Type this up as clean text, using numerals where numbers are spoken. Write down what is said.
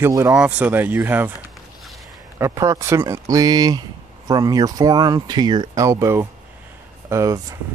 Peel it off so that you have approximately from your forearm to your elbow of